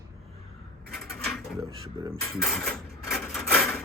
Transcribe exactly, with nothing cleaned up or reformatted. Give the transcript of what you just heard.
Далі беремо ще якісь.